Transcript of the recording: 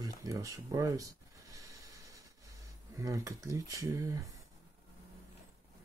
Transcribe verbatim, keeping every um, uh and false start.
Я ошибаюсь. Знак отличия.